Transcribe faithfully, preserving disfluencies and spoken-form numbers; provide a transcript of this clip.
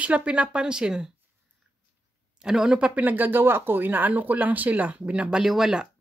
Sila pinapansin. Ano-ano pa pinaggagawa ko, inaano ko lang sila, binabaliwala.